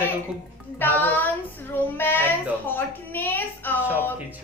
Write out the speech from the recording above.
খুব dance, romance, hotness সবকিছু।